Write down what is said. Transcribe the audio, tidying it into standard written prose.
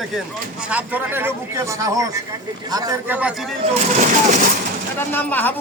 দেখেন, সাপ ধরাটা হলো বুকের সাহস, হাতের ক্যাপাসিটি জঙ্গলের গাছ। এটার নাম মাহবুব।